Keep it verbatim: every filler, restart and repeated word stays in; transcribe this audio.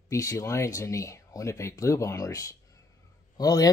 B C Lions and the Winnipeg Blue Bombers. Well, the